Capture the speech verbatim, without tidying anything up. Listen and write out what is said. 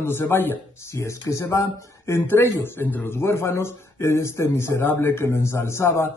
Se vaya, si es que se va. Entre ellos, entre los huérfanos, este miserable que lo ensalzaba.